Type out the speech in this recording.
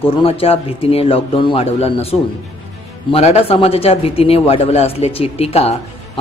कोरोनाच्या भीतीने लॉकडाऊन वाढवला नसून मराठा समाजाच्या भीतीने वाढवला असल्याची टीका.